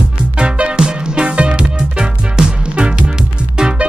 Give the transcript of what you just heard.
(no speech)